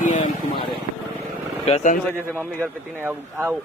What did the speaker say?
हम तुम्हारे। कसम वजह से मम्मी घर पे थी नहीं, अब आओ।